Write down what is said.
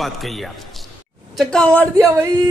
बात कही आप। चक्का मार दिया भाई।